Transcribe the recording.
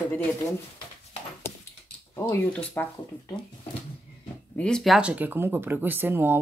Vedete? Oh, aiuto, spacco tutto. Mi dispiace che comunque pure questo è nuovo.